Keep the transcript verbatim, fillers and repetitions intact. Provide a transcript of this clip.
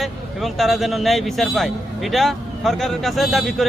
এবং তারা যেন ন্যায় বিচার পায়, এটা সরকারের কাছে দাবি করে।